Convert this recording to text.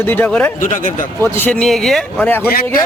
দুইটা করে? দুটা করে দাঁত। 25-এ নিয়ে গিয়ে, মানে এখন নিয়ে গিয়ে।